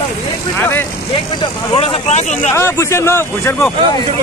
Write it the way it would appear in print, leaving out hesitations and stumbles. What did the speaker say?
अरे, थोडस क्रॉस होऊन जा. भूषण भाऊ, भूषण भाऊ.